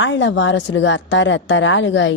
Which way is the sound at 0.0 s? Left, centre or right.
Left.